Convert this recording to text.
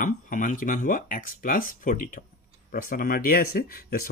সমান কিমান হ'ব? এক্স প্লাছ 40 থকা। প্ৰশ্নত আমাৰ দিয়া আছে যে।